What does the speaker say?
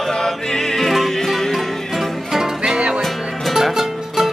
Media vuelta.